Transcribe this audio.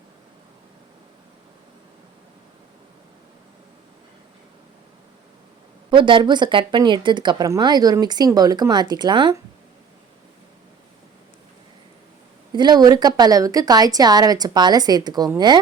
இப்போது தர்பூசை கட் பண்ணி எடுத்ததுக்கப்புறமா இது ஒரு மிக்சிங் பவுலுக்கு மாற்றிக்கலாம். இதில் 1 கப் அளவுக்கு காய்ச்சி ஆற வச்ச பாலை சேர்த்துக்கோங்க.